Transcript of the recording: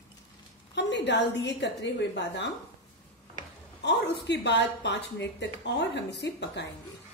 हमने डाल दिए कतरे हुए बादाम और उसके बाद 5 मिनट तक और हम इसे पकाएंगे।